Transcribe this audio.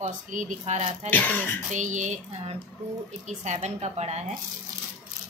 Costly दिखा रहा था, लेकिन इस पर ये 287 का पड़ा है।